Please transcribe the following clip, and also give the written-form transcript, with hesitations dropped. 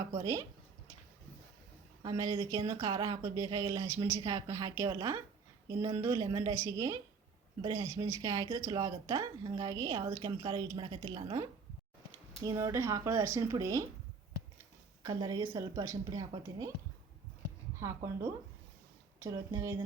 ಹಾಕೋರಿ. ಆಮೇಲೆ ಇದಕ್ಕೇನು ಖಾರ ಹಾಕೋದು ಬೇಕಾಗಿಲ್ಲ, ಹಸಿಮೆಣ್ಸಿನ್ಕಾಯಿ ಹಾಕ್ಯಾವಲ್ಲ. ಇನ್ನೊಂದು ಲೆಮನ್ ರೈಸಿಗೆ ಬರೀ ಹಸಿಮೆಣ್ಸಿನ್ಕಾಯಿ ಹಾಕಿದ್ರೆ ಚಲೋ ಆಗುತ್ತೆ. ಹಾಗಾಗಿ ಯಾವುದು ಕೆಂಪು ಖಾರ ಯೂಸ್ ಮಾಡಕತ್ತಿಲ್ಲ ನಾನು. ಈಗ ನೋಡಿರಿ, ಹಾಕೊಳ್ಳೋದು ಅರ್ಶಿನ ಪುಡಿ. ಕಲರಿಗೆ ಸ್ವಲ್ಪ ಅರ್ಶಿನ ಪುಡಿ ಹಾಕೋತೀನಿ. ಹಾಕ್ಕೊಂಡು ಚಲೋ ಹೊತ್ನಾಗ ಇದನ್ನು.